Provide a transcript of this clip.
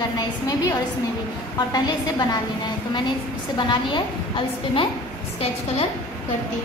करना है, इसमें भी और इसमें भी, और पहले इसे बना लेना है। तो मैंने इसे बना लिया है। अब इस पर मैं स्केच कलर करती हूँ।